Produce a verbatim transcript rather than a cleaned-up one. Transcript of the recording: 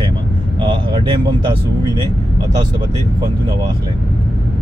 هغه ډیم به هم تاسو ووینئ او تاسو ته به ترې خوندونه واخلئ.